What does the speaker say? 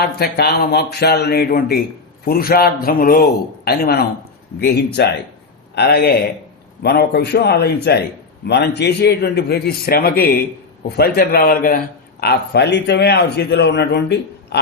కామ మోక్షాలు అనేటువంటి పురుషార్థములు అని మనం గ్రహించాలి. అలాగే మనం ఒక విషయం ఆలోచించాలి. మనం చేసేటువంటి ప్రతి శ్రమకి ఒక ఫలితం రావాలి కదా. ఆ ఫలితమే ఆ చేతిలో ఉన్నటువంటి.